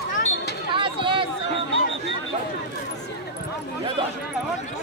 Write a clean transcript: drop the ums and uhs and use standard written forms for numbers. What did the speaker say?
Jedan.